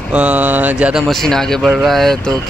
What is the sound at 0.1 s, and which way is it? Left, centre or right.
Mantra, centre.